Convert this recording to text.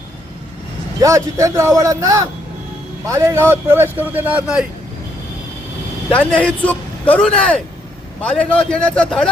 या जितेंद्र आव्हाडांना मालेगावात प्रवेश करू देणार नाही. त्यांनी ही चूक करू नये. मालेगावात येण्याचा धाडस.